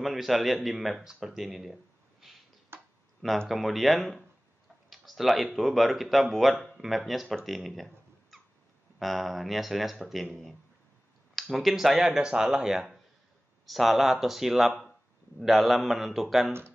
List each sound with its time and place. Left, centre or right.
0.0 s speech: centre
2.7 s tick-tock: right
3.4 s speech: centre
7.4 s a sound: centre
9.0 s speech: centre